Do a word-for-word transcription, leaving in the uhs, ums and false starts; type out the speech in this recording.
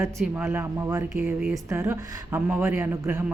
మాల అమ్మవారికి వేస్తారో అమ్మవారి అనుగ్రహం.